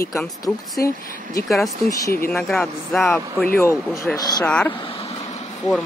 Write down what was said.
Конструкции. Дикорастущий виноград заплел уже шар. Форма.